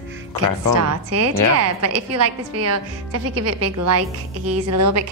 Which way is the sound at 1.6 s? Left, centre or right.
Right.